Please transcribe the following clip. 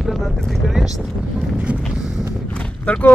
Lënë aty pikërisht. Ndërkohë.